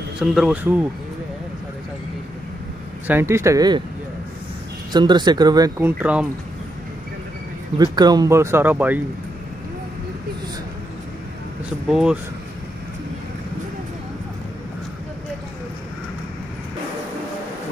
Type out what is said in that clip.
चंद्र Basu scientist है ये। चंद्रशेखर वैकुंठराम, विक्रम साराभाई, बोस।